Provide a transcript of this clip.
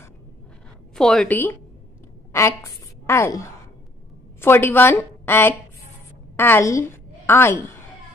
40 XL, 41 XLI.